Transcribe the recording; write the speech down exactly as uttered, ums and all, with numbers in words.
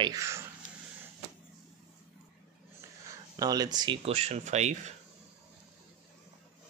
Now let's see question five.